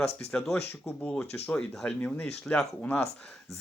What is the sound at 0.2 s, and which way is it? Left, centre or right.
Speech, centre.